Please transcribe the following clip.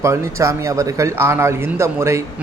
பழனிசாமி அவர்கள். ஆனால் இந்த முறை.